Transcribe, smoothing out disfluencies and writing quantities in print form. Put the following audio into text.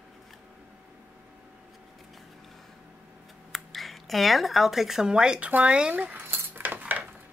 And I'll take some white twine.